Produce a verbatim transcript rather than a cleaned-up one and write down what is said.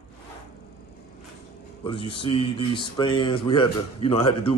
But as you see these spans, we had to, you know, I had to do